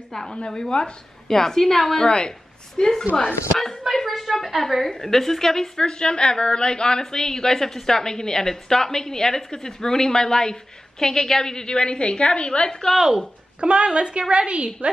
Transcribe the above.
That one that we watched. Yeah. I've seen that one. Right. This one. This is my first jump ever. This is Gabby's first jump ever. Like, honestly, you guys have to stop making the edits. Stop making the edits because it's ruining my life. Can't get Gabby to do anything. Gabby, let's go. Come on, let's get ready.